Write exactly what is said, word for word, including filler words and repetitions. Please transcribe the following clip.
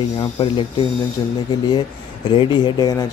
यहाँ पर electric engine चलने के लिए रेडी है।